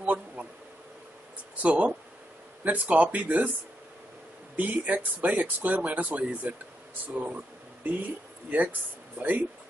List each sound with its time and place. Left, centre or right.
0.0 s a sound: right
1.6 s speech: right
4.6 s speech: right